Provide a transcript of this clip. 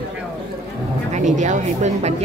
อันนี้เดี๋ยวให้เบิ่งบรรย